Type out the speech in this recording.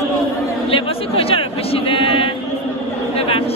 لباس کجا رو پوشیده؟ ببخشید.